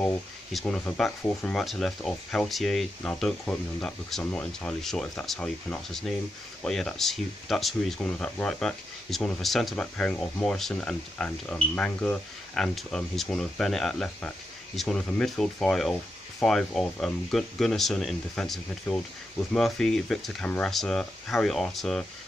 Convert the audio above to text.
He's gone with a back four from right to left of Peltier. Now, don't quote me on that because I'm not entirely sure if that's how you pronounce his name. But yeah, that's who he's gone with at right back. He's gone with a centre back pairing of Morrison and Manga, and he's gone with Bennett at left back. He's gone with a midfield five of Gunnarsson in defensive midfield with Murphy, Victor Camarasa, Harry Arter,